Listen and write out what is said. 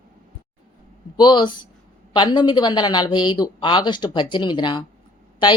Bose 1945 August 18న.